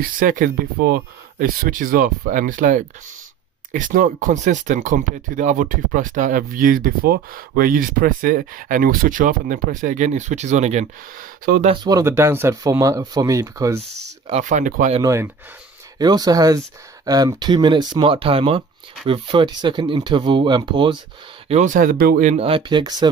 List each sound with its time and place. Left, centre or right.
0.0 s speech: right
11.7 s speech: centre
14.2 s speech: right
15.0 s speech: centre